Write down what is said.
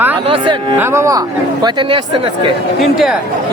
ভালো আছেন? হ্যাঁ বাবা। কয়টা নিয়ে আসছেন আজকে? তিনটে।